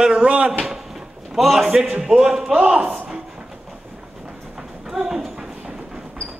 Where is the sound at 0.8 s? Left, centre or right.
Centre.